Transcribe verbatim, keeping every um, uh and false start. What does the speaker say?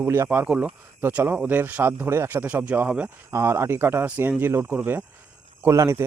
ধুবুলিয়া পার করলো। তো চলো ওদের সাথ ধরে একসাথে সব যাওয়া হবে। আর আটিকাটার সিএনজি লোড করবে কল্যাণীতে।